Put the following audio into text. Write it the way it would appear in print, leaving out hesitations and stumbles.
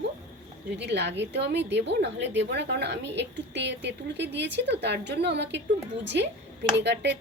যদি লাগে তো আমি দেবো, নাহলে দেবো না, কারণ আমি একটু তেঁতুলকে দিয়েছি তো, তার জন্য আমাকে একটু বুঝে ভিনেগারটা।